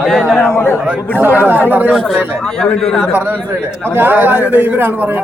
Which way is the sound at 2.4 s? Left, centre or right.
Centre.